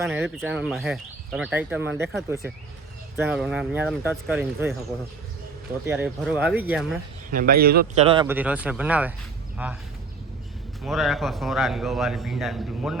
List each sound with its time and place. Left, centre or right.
0.1 s speech: centre
5.8 s speech: centre
7.3 s a man's voice: right
8.0 s speech: centre
10.8 s speech: centre